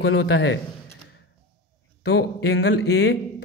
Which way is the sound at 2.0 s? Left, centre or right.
Left.